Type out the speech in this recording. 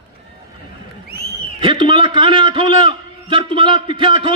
हे तुम्हाला का नाही आठवलं? जर तुम्हाला तिथे आठवलं.